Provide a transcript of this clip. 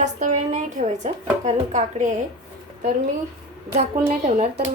जास्त वेळ नाही ठेवायचं, कारण काकडी आहे, तर मी झाकून नाही ठेवणार. तर.